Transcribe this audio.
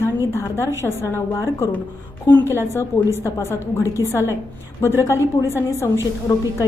धारदार शस्त्रानं वार करून खून केल्याचं पोलीस तपासात उघडकीस आलंय. भद्रकाली पोलिसांनी संशयित आरोपी.